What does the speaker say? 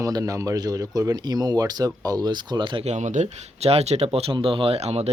আমাদের নাম্বারে যোগাযোগ করবেন। Imo, WhatsApp always খোলা থাকে আমাদের। যার যেটা পছন্দ হয় আমাদের।